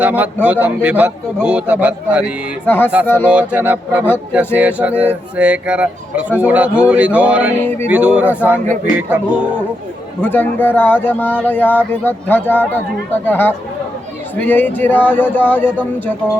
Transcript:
మద్భుతం బిభత్తు భూతభర్తరి సహస్రలోచన ప్రభృత్య శేషశేఖర ప్రసూన ధూళి ధోరణి విదూర సాంఘపీఠభూ. భుజంగరాజమాలయా విబద్ధజాటజూటకః శ్రియై చిరాయ జాయతం చకో.